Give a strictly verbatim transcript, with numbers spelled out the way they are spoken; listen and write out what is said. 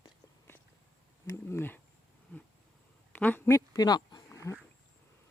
นี่ อ่ะมิดพี่น้อง